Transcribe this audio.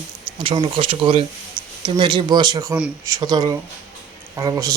অনেক অনেক কষ্ট করে। তো মেয়েটির বয়স এখন 17-18 বছর।